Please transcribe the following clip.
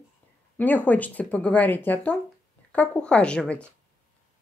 Мне хочется поговорить о том, как ухаживать.